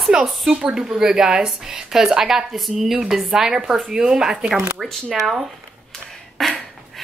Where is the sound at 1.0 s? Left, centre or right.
Centre.